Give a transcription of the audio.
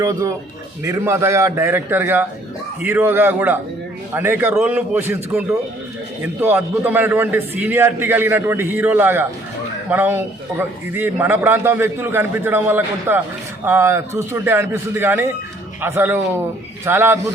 ఈరోజు నిర్మాతగా, డైరెక్టర్గా, హీరోగా కూడా అనేక రోల్ను పోషించుకుంటూ ఎంతో అద్భుతమైనటువంటి సీనియారిటీ కలిగినటువంటి హీరోలాగా మనం ఒక ఇది మన ప్రాంతం వ్యక్తులు కనిపించడం వల్ల కొంత చూస్తుంటే అనిపిస్తుంది, కానీ అసలు చాలా అద్భుతం.